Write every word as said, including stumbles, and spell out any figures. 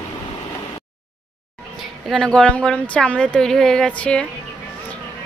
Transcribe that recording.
এখানে গরম গরম চা আমাদের তৈরি হয়ে গেছে।